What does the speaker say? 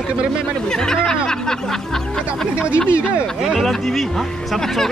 Kameraman mana boleh cakap? Kau tak pernah tengok TV ke? Yang dalam TV, ha? Sampai.